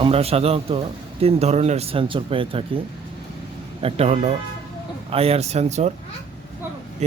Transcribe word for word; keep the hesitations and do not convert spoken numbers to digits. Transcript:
আমরা সাধারণত তিন ধরনের সেন্সর পেয়ে থাকি। একটা হলো আইআর সেন্সর।